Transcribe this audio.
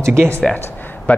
To guess that. But